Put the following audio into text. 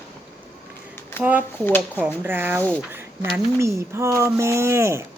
ครอบครัวของเรานั้นมีพ่อแม่